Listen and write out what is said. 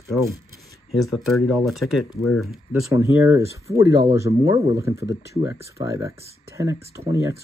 Go. Here's the $30 ticket where this one here is $40 or more. We're looking for the 2X, 5X, 10X, 20X,